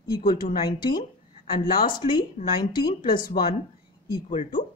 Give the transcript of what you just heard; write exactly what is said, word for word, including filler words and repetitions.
equal to nineteen, and lastly nineteen plus one equal to